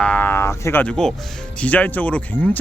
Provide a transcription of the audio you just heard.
해가지고 디자인적으로 굉장히.